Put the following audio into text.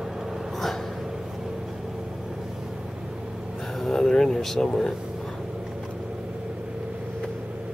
They're in here somewhere.